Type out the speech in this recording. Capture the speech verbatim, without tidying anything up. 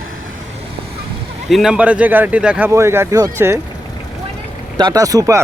তিন নম্বরে যে গাড়িটি দেখাবো, এই গাড়িটি হচ্ছে টাটা সুপার।